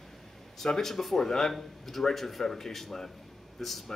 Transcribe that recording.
So I mentioned before that I'm the director of the Fabrication Lab. This is my